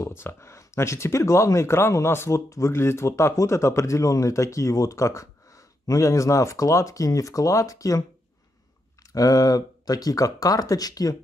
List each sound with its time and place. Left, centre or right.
0.0 s speech: left
9.0 s speech: left